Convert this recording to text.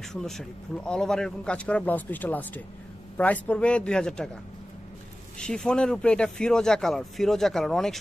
সুন্দর শাড়ি, ফুল all over এরকম কাজ করা, ব্লাউজ পিসটা লাস্টে। প্রাইস পড়বে 2000 টাকা। শিফনের উপরে এটা ফিরোজা কালার, ফিরোজা কালার অনেক।